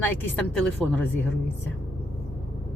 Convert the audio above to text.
На якийсь там телефон розігрується.